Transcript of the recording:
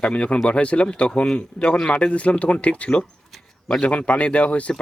আমি যখন বসাইছিলাম তখন, যখন মাটি দিয়েছিলাম তখন ঠিক ছিল, বাট যখন পানি দেওয়া হয়েছে,